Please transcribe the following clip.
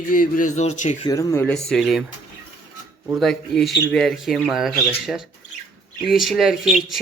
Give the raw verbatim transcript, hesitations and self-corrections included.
Videoyu bile zor çekiyorum, öyle söyleyeyim. Burada yeşil bir erkeğim var arkadaşlar. Bu yeşil erkeği.